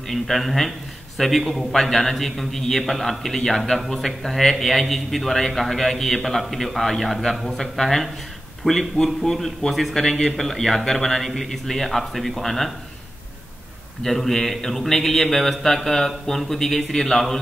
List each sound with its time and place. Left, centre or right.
0.1 s a man's voice: centre
14.0 s speech: centre